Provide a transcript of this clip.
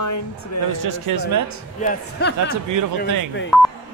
Today. That was just kismet? Like, yes. That's a beautiful thing.